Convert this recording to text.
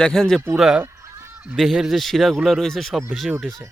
দেখেন যে পুরা দেহের যে শিরাগুলো রয়েছে সব ভেসে উঠেছে।